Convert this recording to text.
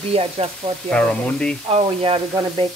I just bought the other day. Barramundi. Oh yeah, we're gonna bake.